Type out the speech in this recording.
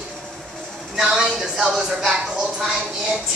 9, those elbows are back the whole time, and